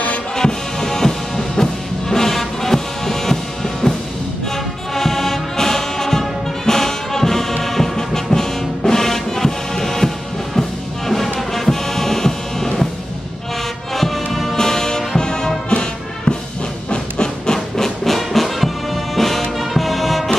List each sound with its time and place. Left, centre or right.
0.4 s music: centre
4.9 s brass instrument: centre
7.6 s music: centre
13.9 s music: centre; by 16.4 s left
16.9 s a sound: centre
17.8 s music: centre